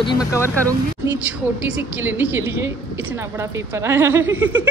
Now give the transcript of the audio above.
मैं कवर करूँगी। इतनी छोटी सी किलनी के लिए इतना बड़ा पेपर आया है।